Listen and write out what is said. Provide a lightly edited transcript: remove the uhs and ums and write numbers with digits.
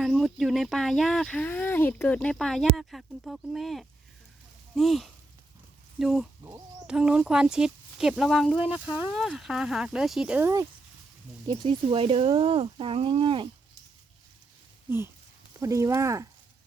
มุดอยู่ในป่าหญ้าค่ะ เห็ดเกิดในป่าหญ้าค่ะ คุณพ่อคุณแม่ นี่ ดู ทางโน้นควานชิด เก็บระวังด้วยนะคะขาหักเด้อชิดเอ้ย เก็บสวยๆเด้อล้างง่ายๆ นี่ พอดีว่า